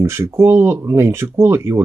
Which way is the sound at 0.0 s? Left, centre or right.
Right.